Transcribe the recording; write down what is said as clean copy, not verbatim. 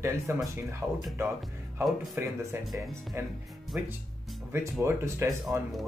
Tells the machine how to talk, how to frame the sentence, and which word to stress on more.